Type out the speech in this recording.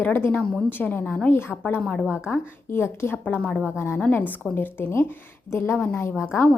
2 ದಿನ ಮುಂಚೆನೇ ನಾನು ಈ ಹಪ್ಪಳ ಮಾಡುವಾಗ, ಈ ಅಕ್ಕಿ ಹಪ್ಪಳ ಮಾಡುವಾಗ ನಾನು ನೆನೆಸ್ಕೊಂಡಿರ್ತೀನಿ. ಇದೆಲ್ಲವನ್ನು ಇವಾಗ.